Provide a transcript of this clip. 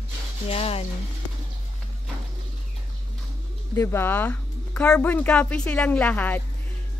Yan. 'Di ba? Carbon copy silang lahat.